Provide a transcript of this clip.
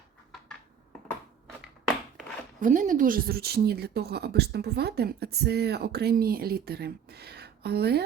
Вони не дуже зручні для того, аби штампувати, це окремі літери. Але